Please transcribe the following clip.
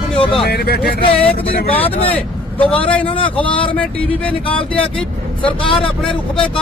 नहीं होगा। उसके एक दिन बाद में दोबारा इन्होंने अखबार में, टीवी पे निकाल दिया कि सरकार अपने रुख पे।